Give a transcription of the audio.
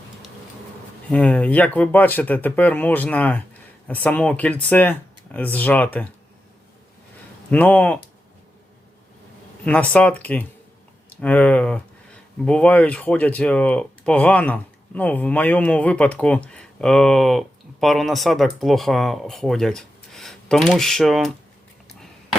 Як ви бачите, тепер можна само кільце зжати. Но насадки бувають, ходять погано. Ну, в моєму випадку пару насадок плохо ходять. Тому що.